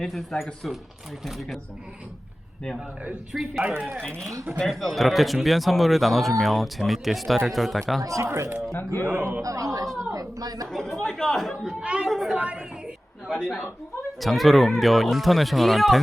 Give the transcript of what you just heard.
It is like a soup. You can. Yeah. 그렇게 준비한 선물을 나눠주며 재밌게 수다를 떨다가 Secret. 장소를 옮겨 international한.